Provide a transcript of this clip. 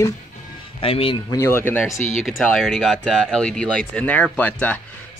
I mean, when you look in there, see, you could tell I already got LED lights in there, but